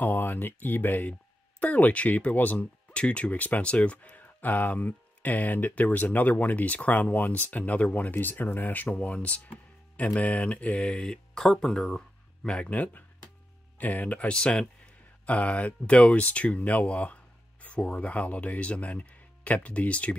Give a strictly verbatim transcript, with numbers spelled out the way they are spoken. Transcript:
on eBay fairly cheap. It wasn't too, too expensive. Um, and there was another one of these crown ones, another one of these international ones, and then a Carpenter magnet. And I sent uh, those to Noah for the holidays and then kept these two.